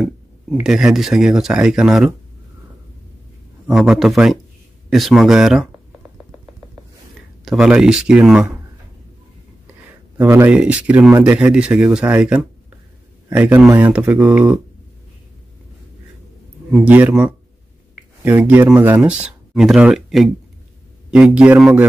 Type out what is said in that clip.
देखाइदिइसकेको छ आइकनहरू। अब तपाईँ यसमा गएर तपाईलाई स्क्रिनमा देखाइदिइसकेको छ आइकन। आइकनमा यहाँ तपाईको गियरमा, यो गियरमा जानुस् मित्रहरू। यो गियरमा गए।